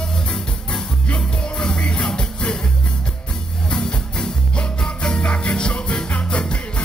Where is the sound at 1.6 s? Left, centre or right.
Left.